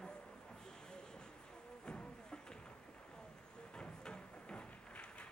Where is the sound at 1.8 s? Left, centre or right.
Left.